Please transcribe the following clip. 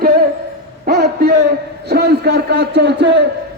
বাদ দিয়ে সংস্কার কাজ চলছে।